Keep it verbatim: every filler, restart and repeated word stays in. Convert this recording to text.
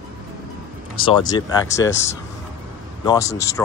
Side zip access, nice and strong.